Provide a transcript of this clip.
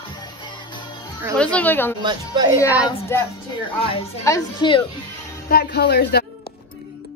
What does it look like on much, but it adds depth to your eyes. That's cute. That color is.